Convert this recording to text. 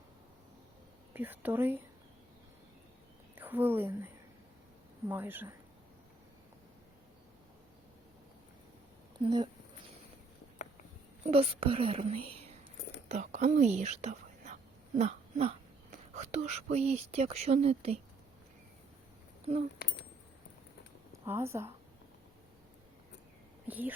1,5 хвилини майже. Не безперервний. Так, а ну їж давай, на, на, на. Хто ж поїсть, якщо не ти? Ну, Аза. Їж.